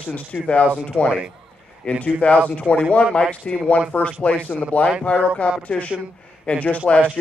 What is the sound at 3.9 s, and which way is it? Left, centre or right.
Speech, left.